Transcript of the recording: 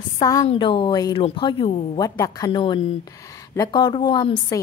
สร้างโดยหลวงพ่ออยู่วัดดักขนน และก็ร่วมเส